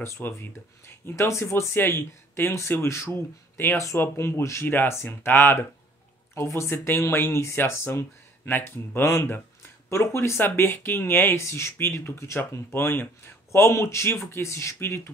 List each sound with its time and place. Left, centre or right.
0.0 s speech: left
4.6 s speech: left
12.4 s speech: left